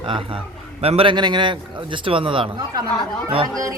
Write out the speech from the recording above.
ആഹാ, member എങ്ങനെ ഇങ്ങനെ just വന്നതാണ്?